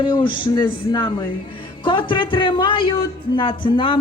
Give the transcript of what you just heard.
Уж не з нами, котры тримають над нами.